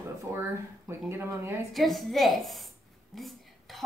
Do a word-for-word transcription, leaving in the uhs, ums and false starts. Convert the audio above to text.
Before we can get them on the ice cream. Just this. This.